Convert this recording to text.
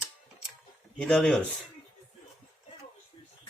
Vidalıyoruz.